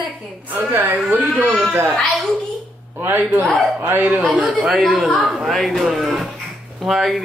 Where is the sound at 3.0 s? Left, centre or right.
Right.